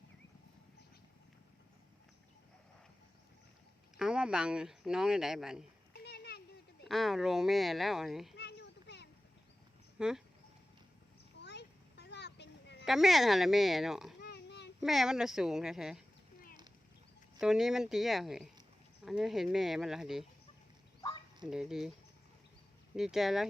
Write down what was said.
เอามาบังน้องได้ไดบัดนี้ อ้าว ลงแม่แล้วอันนี้ ฮะ โอ้ย ค่อยว่าเป็นอะไร ก็แม่หั่นแหละแม่เนาะ แม่ แม่มันละสูงแท้ๆ ตัวนี้มันเตี้ยเฮ้ย อันนี้เห็นแม่มันละดี อันนี้ดี ดีใจแล้ว